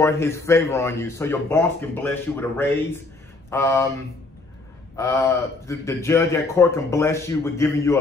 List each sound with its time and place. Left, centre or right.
0.0 s a man's voice: centre
4.9 s a man's voice: centre